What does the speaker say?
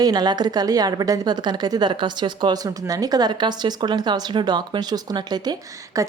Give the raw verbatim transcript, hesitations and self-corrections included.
ఈ నెలాఖరికల్లా ఈ ఆడబిడ్డ నిధి పథకానికి అయితే దరఖాస్తు చేసుకోవాల్సి ఉంటుందండి. ఇక దరఖాస్తు చేసుకోవడానికి అవసరమైన డాక్యుమెంట్స్ చూసుకున్నట్లయితే.